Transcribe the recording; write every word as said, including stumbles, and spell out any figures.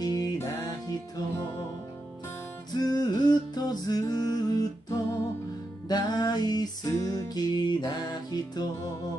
な人、ずっとずっと大好きな人。